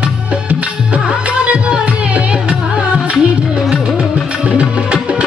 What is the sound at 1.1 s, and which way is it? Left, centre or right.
Music, right.